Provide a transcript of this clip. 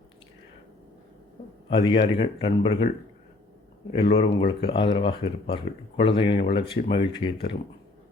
அதிகாரிகள், நண்பர்கள் எல்லோரும் உங்களுக்கு ஆதரவாக இருப்பார்கள். குழந்தைகளின் வளர்ச்சி மகிழ்ச்சியை தரும்.